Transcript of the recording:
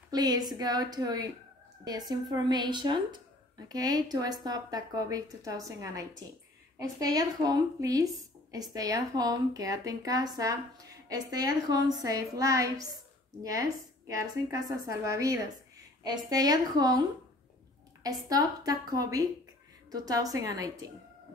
Please go to this information, okay, to stop the COVID 2019. Stay at home, please. Stay at home, quédate en casa. Stay at home, save lives. Yes, quedarse en casa salva vidas. Stay at home, stop the COVID 2019.